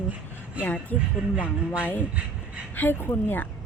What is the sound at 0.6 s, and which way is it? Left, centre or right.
Speech, right.